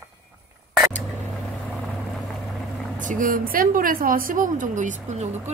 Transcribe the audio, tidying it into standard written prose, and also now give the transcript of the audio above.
지금 센 불에서 15분 정도, 20분 정도.